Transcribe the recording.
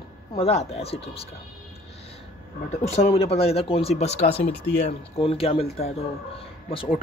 मज़ा आता है ऐसी ट्रिप्स का। बट उस समय मुझे पता नहीं था कौन सी बस कहाँ से मिलती है, कौन क्या मिलता है, तो बस ऑटो।